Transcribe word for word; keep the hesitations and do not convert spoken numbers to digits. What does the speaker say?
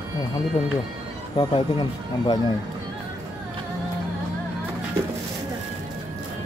Eh, ambil dulu. Berapa itu kan nambahnya ya?